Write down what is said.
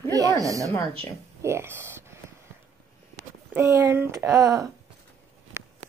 You're learning them, aren't you? Yes. And,